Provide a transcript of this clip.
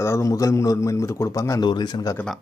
அதாவது முதல் முன்னுரிமை என்பது கொடுப்பாங்க. அந்த ஒரு ரீசனுக்காக தான்.